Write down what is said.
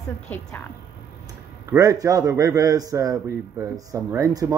Of Cape Town. Great, yeah, the weather's some rain tomorrow.